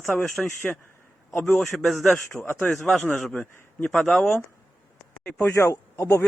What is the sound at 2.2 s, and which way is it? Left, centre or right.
Speech, left.